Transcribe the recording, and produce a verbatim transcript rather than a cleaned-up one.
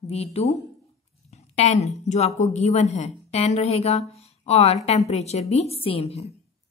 V two ten जो आपको given है टेन रहेगा और टेम्परेचर भी सेम है।